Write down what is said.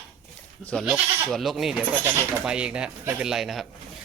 ส่วนลกนี่เดี๋ยวก็จะหลุดออกมาเองนะฮะไม่เป็นไรนะครับ